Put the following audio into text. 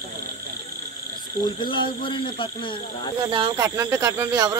School పిల్లలు ఆగిపోరండి పక్కన. కట్టనంటే కట్టండి ఎవరు.